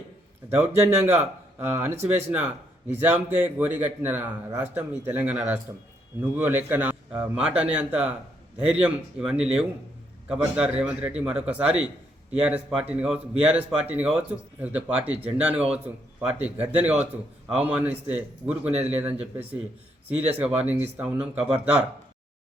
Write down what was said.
దౌర్జన్యంగా అణిచివేసిన నిజాంకే గోరిగట్టిన రాష్ట్రం ఈ తెలంగాణ రాష్ట్రం. నువ్వు లెక్కన మాట అనే అంత ధైర్యం ఇవన్నీ లేవు. ఖబర్దార్ రేవంత్ రెడ్డి, మరొకసారి టీఆర్ఎస్ పార్టీని కావచ్చు, బీఆర్ఎస్ పార్టీని కావచ్చు, లేకపోతే పార్టీ జెండాను కావచ్చు, పార్టీ గద్దెని కావచ్చు అవమానిస్తే ఊరుకునేది లేదని చెప్పేసి సీరియస్గా వార్నింగ్ ఇస్తూ ఉన్నాం. ఖబర్దార్.